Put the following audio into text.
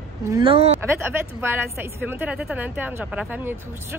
Non. En fait, voilà, ça, il s'est fait monter la tête en interne, genre par la famille et tout. Je te jure.